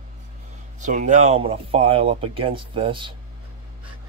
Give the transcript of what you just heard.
So now I'm going to file up against this.